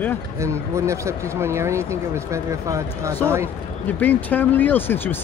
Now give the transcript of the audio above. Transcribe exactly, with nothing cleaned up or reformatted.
Yeah. And wouldn't accept his money or anything. It was better if I, I So died. you've been terminally ill since you were